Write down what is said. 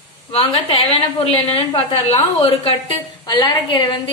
வாங்க, தேவையான பொருள் என்னென்னு பார்த்தரலாம். ஒரு கட்டு வல்லாரக்கீரை வந்து